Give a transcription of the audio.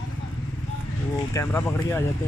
वो कैमरा पकड़ के आ जाते हैं।